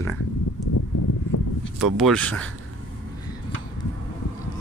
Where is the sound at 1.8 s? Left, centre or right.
Centre.